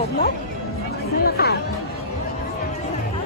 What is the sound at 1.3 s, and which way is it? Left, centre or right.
Speech, left.